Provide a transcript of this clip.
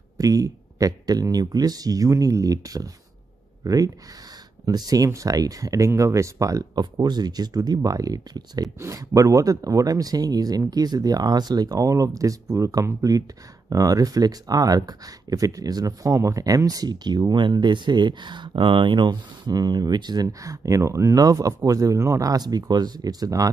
Pretectal nucleus unilateral, right? On the same side, Edinger-Westphal of course reaches to the bilateral side. But what I'm saying is, in case they ask like all of this complete reflex arc, if it is in a form of MCQ and they say which is in, nerve, of course they will not ask because it's an arc.